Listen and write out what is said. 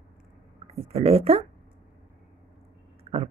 3.